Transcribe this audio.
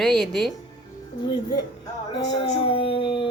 Yedi? Burada.